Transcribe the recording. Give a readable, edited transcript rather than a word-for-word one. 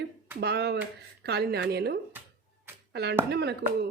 బాగా కాలింది ఆనియన్. అలా అంటేనే మనకు.